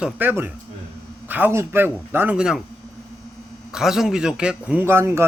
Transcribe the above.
빼버려. 네. 가구도 빼고 나는 그냥 가성비 좋게 공간감.